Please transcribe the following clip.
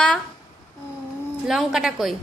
লঙ্কাটা কই?